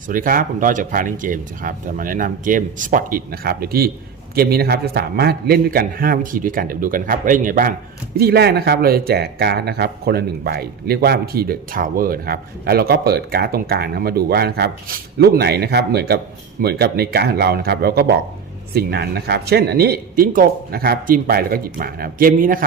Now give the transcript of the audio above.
สวัสดีครับ ผมดอยจากพาเล่นเกมนะครับจะมาแนะนำเกม Spot It นะครับโดยที่เกมนี้นะครับจะสามารถเล่นด้วยกัน 5 วิธีด้วยกันเดี๋ยวดูกันครับว่าเล่นยังไงบ้าง วิธีแรกนะครับเราจะแจกการ์ดนะครับคนละ1ใบ เรียกว่าวิธี The Tower นะครับแล้วเราก็เปิดการ์ดตรงกลางนะมาดูว่านะครับรูปไหนนะครับเหมือนกับในการ์ดของเรานะครับเราก็บอกสิ่งนั้นนะครับ เช่นอันนี้ตีนกบนะครับจิ้มไปแล้วก็หยิบมานะครับเกมนี้นะครับ